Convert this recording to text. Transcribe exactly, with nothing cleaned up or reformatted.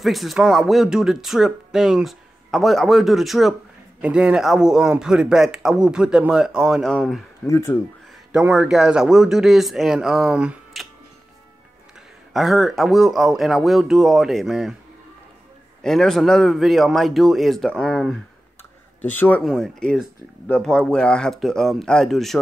Fix this phone. I will do the trip things. I will, I will do the trip, and then I will um put it back. I will put that on um YouTube. Don't worry, guys. I will do this, and um, I heard I will. Oh, and I will do all that, man. And there's another video I might do is the um, the short one is the part where I have to um I do the short.